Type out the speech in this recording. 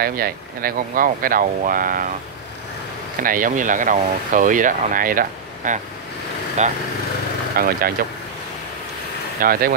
Đây cũng vậy, ở đây không có một cái đầu, cái này giống như là cái đầu khựa gì đó, đầu này gì đó ha. Đó, mọi người chờ chút. Rồi tiếp.